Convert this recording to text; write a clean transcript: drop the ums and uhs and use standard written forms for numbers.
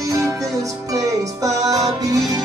Leave this place, find me.